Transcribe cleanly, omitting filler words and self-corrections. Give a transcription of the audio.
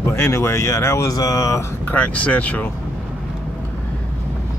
But anyway, yeah, that was Crack Central.